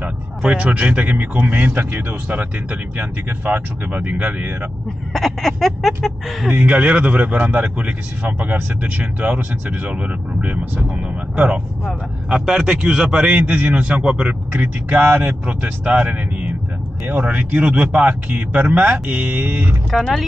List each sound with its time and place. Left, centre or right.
0.4 s speech: right
5.1 s speech: centre
6.6 s a man's voice: right
14.5 s speech: right
19.9 s speech: centre